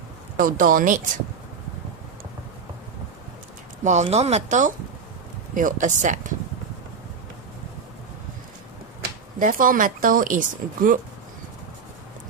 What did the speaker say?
Will donate, while non-metal will accept. Therefore, metal is group